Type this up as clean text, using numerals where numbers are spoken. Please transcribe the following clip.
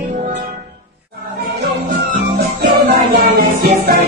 Que mañana es fiesta.